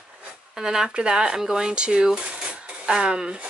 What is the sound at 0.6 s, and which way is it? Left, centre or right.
Speech, centre.